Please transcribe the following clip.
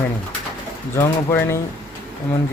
হয়নি, জংও পড়েনি, এমনকি।